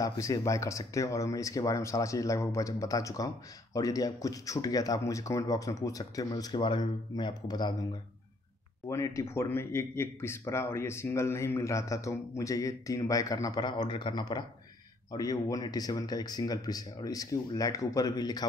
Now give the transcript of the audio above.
आप इसे बाय कर सकते हो। और मैं इसके बारे में सारा चीज़ लगभग बता चुका हूँ। और यदि आप कुछ छूट गया तो आप मुझे कमेंट बॉक्स में पूछ सकते हो, मैं उसके बारे में मैं आपको बता दूंगा। 184 में एक पीस पड़ा और ये सिंगल नहीं मिल रहा था तो मुझे ये 3 बाय करना पड़ा, ऑर्डर करना पड़ा। और ये 187 का एक सिंगल पीस है। और इसकी लाइट के ऊपर भी लिखा।